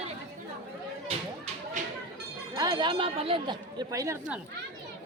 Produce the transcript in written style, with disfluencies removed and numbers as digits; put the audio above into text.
రామా, పర్లేదు, పైన పెడుతున్నాను.